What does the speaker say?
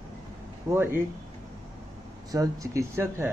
वह एक शल्य चिकित्सक है।